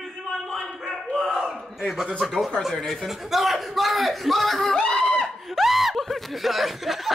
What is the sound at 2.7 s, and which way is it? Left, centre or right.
Speech, centre.